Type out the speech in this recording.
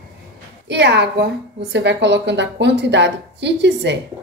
E água, você vai colocando a quantidade que quiser.